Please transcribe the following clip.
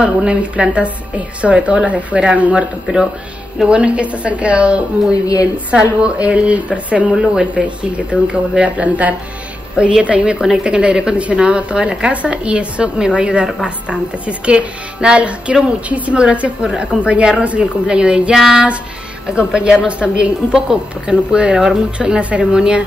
Algunas de mis plantas, sobre todo las de fuera, han muerto, pero lo bueno es que estas han quedado muy bien, salvo el persémolo o el perejil que tengo que volver a plantar. Hoy día también me conectan el aire acondicionado a toda la casa y eso me va a ayudar bastante. Así es que nada, los quiero muchísimo. Gracias por acompañarnos en el cumpleaños de Jazz, acompañarnos también un poco, porque no pude grabar mucho en la ceremonia.